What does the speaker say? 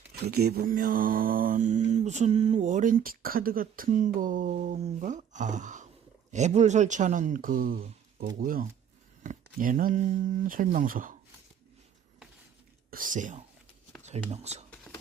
여기 보면 무슨 warranty card 같은 건가? 아, 앱을 설치하는 그 거고요. 얘는 설명서. 글쎄요. 설명서.